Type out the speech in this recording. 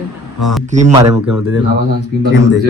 হ্যাঁ, ক্রিম মারে মুখের মধ্যে, দেখো। আবার সানস্ক্রিন। ক্রিম দেয়।